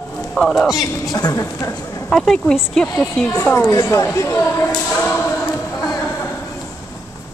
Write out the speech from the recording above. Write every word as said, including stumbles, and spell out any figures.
Oh no. I think we skipped a few cones there.